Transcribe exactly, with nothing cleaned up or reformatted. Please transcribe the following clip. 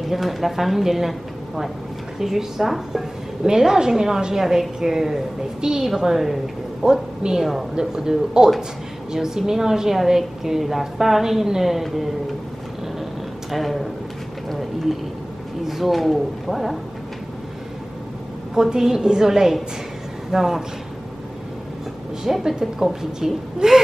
La farine de lin. Ouais, c'est juste ça. Mais là, j'ai mélangé avec euh, les fibres de oatmeal, de, de oat. J'ai aussi mélangé avec euh, la farine de euh, euh, iso, voilà, protéines isolate. Donc, j'ai peut-être compliqué.